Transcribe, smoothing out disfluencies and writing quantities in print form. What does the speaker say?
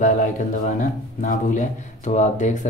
Bell icon दबाना ना भूलें। तो आप देख सकते।